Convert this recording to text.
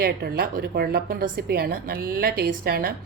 ആയിട്ടുള്ള ഒരു കുഴലപ്പം റെസിപ്പിയാണ്. നല്ല ടേസ്റ്റാണ്.